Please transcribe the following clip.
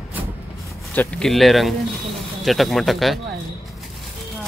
चटकीले रंग, चटक मटक है।